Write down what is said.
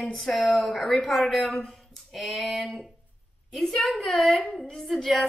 And so I repotted him, and he's doing good. Just adjusting.